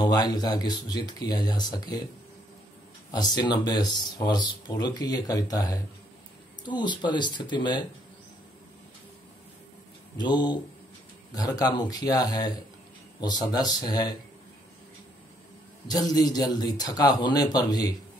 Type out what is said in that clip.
Mobile का कि सूचित किया जा सके। 80-90 वर्ष पूर्व की ये कविता है। तो उस परिस्थिति में जो घर का मुखिया है, वो सदस्य है, जल्दी जल्दी थका होने पर भी।